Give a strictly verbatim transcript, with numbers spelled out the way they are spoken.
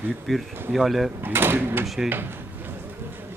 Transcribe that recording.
Büyük bir ihale, büyük bir şey.